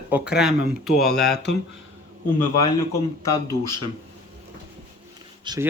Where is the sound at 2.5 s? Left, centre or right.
Centre.